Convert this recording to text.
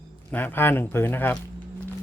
นะผ้าหนึ่งผืนนะครับ